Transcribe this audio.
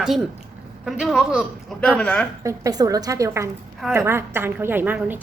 จิ้ม น้ำจิ้มเขาก็คือเดิมเลยนะ ไปสูตรรสชาติเดียวกัน ใช่ แต่ว่าจานเขาใหญ่มากแล้วเนี่ย